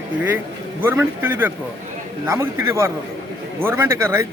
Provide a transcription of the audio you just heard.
Government ತಿಳಿಬೇಕು, ನಮಗೆ ತಿಳಿಬಾರ್ದು. ಅದು ಗೌರ್ಮೆಂಟ್ಗೆ ರೈತ.